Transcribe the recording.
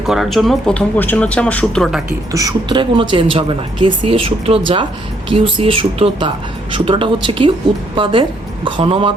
করার জন্য প্রথম কোশ্চেন হচ্ছে আমার সূত্রটা কি? তো সূত্রে কোনো চেঞ্জ হবে না, কেসি এর সূত্র যা, কিউসি এর সূত্র তা। সূত্রটা হচ্ছে কি, উৎপাদের ঘনমাত্রা।